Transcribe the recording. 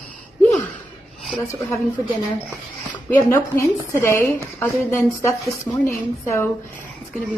Yeah, so that's what we're having for dinner. We have no plans today other than stuff this morning, so it's gonna be